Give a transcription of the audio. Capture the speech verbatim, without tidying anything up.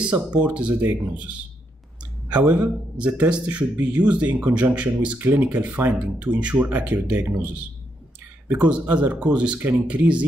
Support the diagnosis. However, the test should be used in conjunction with clinical finding to ensure accurate diagnosis, because other causes can increase.